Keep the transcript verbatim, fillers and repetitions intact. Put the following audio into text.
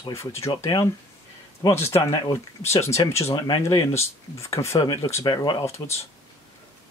Wait for it to drop down. Once it's done that, we'll set some temperatures on it manually and just confirm it looks about right afterwards.